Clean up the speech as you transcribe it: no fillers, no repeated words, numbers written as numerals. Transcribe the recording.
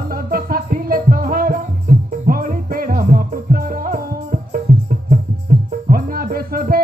ଦଶା ଥିଲେ ତୋହର ଭଳି ପେଡ଼ ମୋ ପୁତ୍ରର କନ୍ୟା ବେଶ।